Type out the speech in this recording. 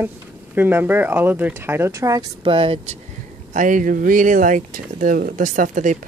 Remember all of their title tracks, but I really liked the stuff that they